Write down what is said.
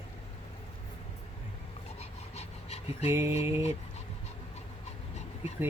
พี่ควีด พี่ควี